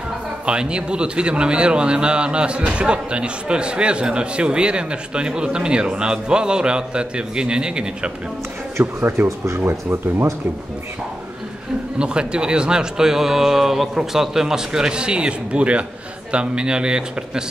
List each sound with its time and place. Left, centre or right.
0.5 s speech: right
8.7 s speech: right
12.0 s speech: right